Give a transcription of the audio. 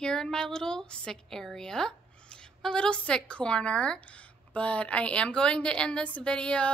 Here in my little sick area, my little sick corner, but I am going to end this video.